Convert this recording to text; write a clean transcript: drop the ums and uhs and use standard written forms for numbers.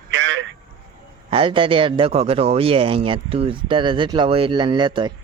હાલ તારી યાર ડખો કરવો હોય અહીંયા, તું તારા જેટલા હોય એટલા લેતો હોય.